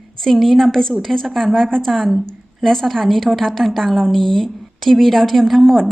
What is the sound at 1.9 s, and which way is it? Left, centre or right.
A woman's voice, centre.